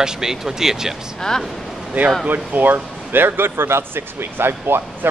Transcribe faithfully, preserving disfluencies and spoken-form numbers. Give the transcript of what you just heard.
Fresh made tortilla chips. Ah, They are good for they're good for about six weeks. I've bought several.